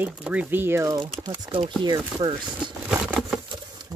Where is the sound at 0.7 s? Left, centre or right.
Right.